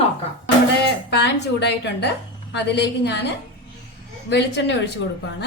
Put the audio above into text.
നോക്കാം. നമ്മുടെ പാൻ ചൂടായിട്ടുണ്ട്. അതിലേക്ക് ഞാൻ വെളിച്ചെണ്ണ ഒഴിച്ചു കൊടുക്കുകയാണ്.